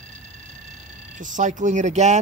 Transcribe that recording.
Just cycling it again.